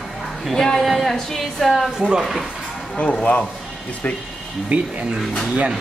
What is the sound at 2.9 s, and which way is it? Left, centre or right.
Speech, left.